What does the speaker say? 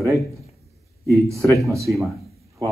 Red i srećno svima.